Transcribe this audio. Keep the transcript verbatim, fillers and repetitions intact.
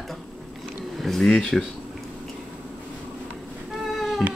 Delicious.